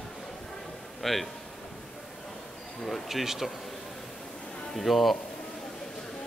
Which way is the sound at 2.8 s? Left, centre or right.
Centre.